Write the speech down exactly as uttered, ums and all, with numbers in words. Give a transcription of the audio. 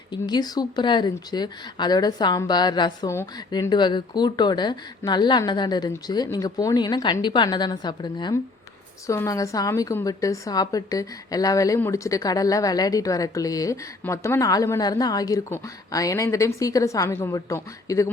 இங்கேயும் சூப்பராக இருந்துச்சு. அதோட சாம்பார், ரசம், ரெண்டு வகை கூட்டோட நல்ல அன்னதானம் இருந்துச்சு. நீங்கள் போனீங்கன்னா கண்டிப்பாக அன்னதானம் சாப்பிடுங்க. ஸோ நாங்கள் சாமி கும்பிட்டு சாப்பிட்டு எல்லா வேலையும் முடிச்சுட்டு கடலில் விளையாடிட்டு வரக்குள்ளேயே மொத்தமாக நாலு மணி நேரம் தான் ஆகியிருக்கும். ஏன்னா இந்த டைம் சீக்கிரம் சாமி கும்பிட்டோம். இதுக்கு.